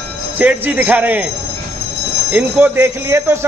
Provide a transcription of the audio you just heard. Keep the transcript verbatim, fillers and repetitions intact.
सेठ जी दिखा रहे हैं, इनको देख लिए तो।